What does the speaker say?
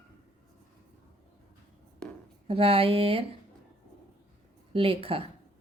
রায়ের লেখা।